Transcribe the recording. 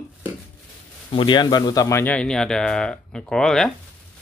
Kemudian bahan utamanya ini ada kol ya.